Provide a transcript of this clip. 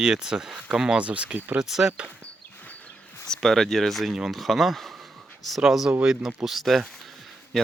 Є це камазовський прицеп. Спереді резині вон хана, сразу видно, пусте. Я